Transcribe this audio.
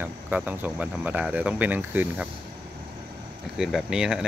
ครับก็ต้องส่งวันธรรมดาแต่ต้องเป็นกลางคืนครับ กลางคืนแบบนี้นะฮะ